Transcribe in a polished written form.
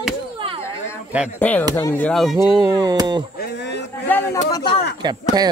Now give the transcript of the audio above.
Qué pedo se han tirado. Dale una patada. Qué pedo.